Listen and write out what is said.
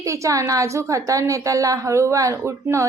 तिच्या नाजूक हाताने त्याला हळूवार उठणं.